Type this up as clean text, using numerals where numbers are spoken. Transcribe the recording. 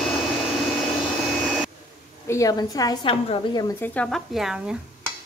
Bây giờ mình xay xong rồi, bây giờ mình sẽ cho bắp vào nha.